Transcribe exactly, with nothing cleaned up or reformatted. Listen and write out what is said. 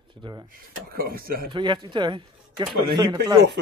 To do it. Fuck off, sir. That's what you have to do. You have to put your foot in the blade.